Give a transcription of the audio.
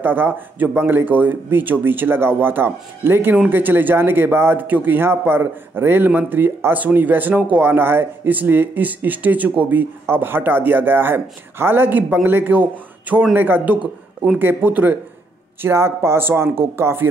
था जो बंगले को बीचों बीच लगा हुआ था। लेकिन उनके चले जाने के बाद क्योंकि यहाँ पर रेल मंत्री अश्विनी वैष्णव को आना है, इसलिए इस स्टेचू को भी अब हटा दिया गया है। हालांकि बंगले को छोड़ने का दुख उनके पुत्र चिराग पासवान को काफ़ी।